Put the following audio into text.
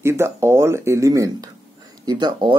If the all